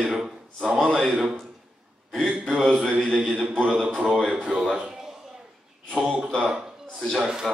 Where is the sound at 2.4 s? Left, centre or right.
Centre.